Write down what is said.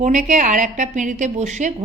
কনেকে আর একটা পিঁড়িতে বসিয়ে।